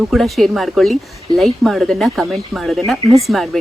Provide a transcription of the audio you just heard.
ಕೂಡ ಶೇರ್ ಮಾಡ್ಕೊಳ್ಳಿ. ಲೈಕ್ ಮಾಡೋದನ್ನ, ಕಮೆಂಟ್ ಮಾಡೋದನ್ನ ಮಿಸ್ ಮಾಡಬೇಡಿ.